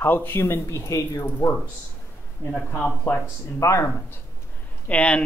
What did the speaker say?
How human behavior works in a complex environment. And